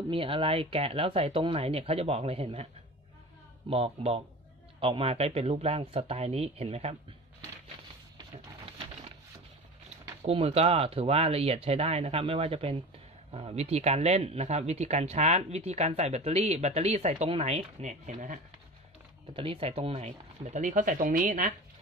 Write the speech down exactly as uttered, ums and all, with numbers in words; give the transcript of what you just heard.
มีอะไรแกะแล้วใส่ตรงไหนเนี่ยเขาจะบอกเลยเห็นไหม บอกบอก ออกมาก็เป็นรูปร่างสไตล์นี้เห็นไหมครับ คู่มือก็ถือว่าละเอียดใช้ได้นะครับ ไม่ว่าจะเป็น วิธีการเล่นนะครับ วิธีการชาร์จ วิธีการใส่แบตเตอรี่ แบตเตอรี่ใส่ตรงไหนเนี่ยเห็นไหมฮะ แบตเตอรี่ใส่ตรงไหน แบตเตอรี่เขาใส่ตรงนี้นะ